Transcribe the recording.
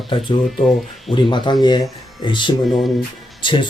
갖다 줘. 또 우리 마당에 심어놓은 채소.